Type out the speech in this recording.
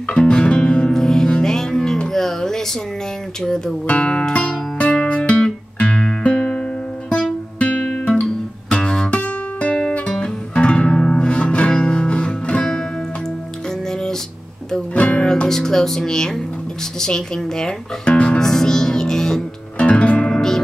Then you go listening to the wind. And then is the world is closing in. It's the same thing there. C and D.